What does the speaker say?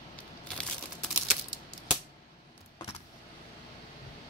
(no speech)